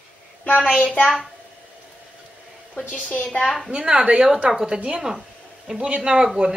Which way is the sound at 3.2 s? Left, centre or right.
Left.